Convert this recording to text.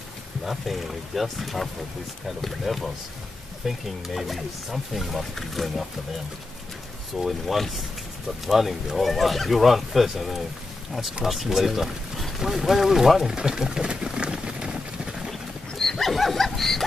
Nothing, we just have this kind of nervous, thinking maybe something must be going after them. So when one starts running, they all run. You run first and then ask questions later. Why are we running?